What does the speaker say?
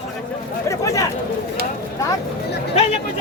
এটা কই যায়? এই।